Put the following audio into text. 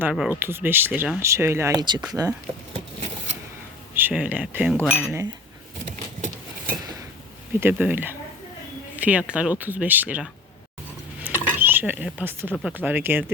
Var 35 lira. Şöyle ayıcıklı. Şöyle penguenli. Bir de böyle. Fiyatları 35 lira. Şöyle pasta tabakları geldi.